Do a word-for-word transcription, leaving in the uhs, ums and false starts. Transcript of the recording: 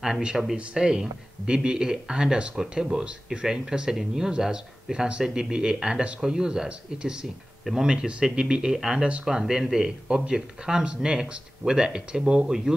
And we shall be saying D B A underscore tables. If you are interested in users, we can say D B A underscore users, et cetera. The moment you say D B A underscore and then the object comes next, whether a table or user,